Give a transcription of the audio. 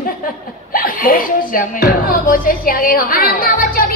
无相像的哦。哦，无相像的吼。啊，那我祝你。